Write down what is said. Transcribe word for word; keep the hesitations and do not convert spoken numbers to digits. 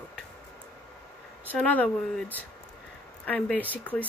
So in other words, I'm basically